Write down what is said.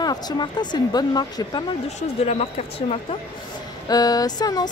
Arthur Martin, c'est une bonne marque. J'ai pas mal de choses de la marque Arthur Martin. C'est un